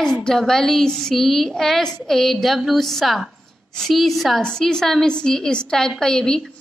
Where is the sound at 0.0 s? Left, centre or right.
Centre.